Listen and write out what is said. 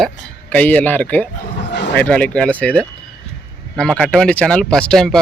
கையெல்லாம் இருக்குது, ஹைட்ராலிக் வேலை செய்யுது. நம்ம கட்டவண்டி channel first time.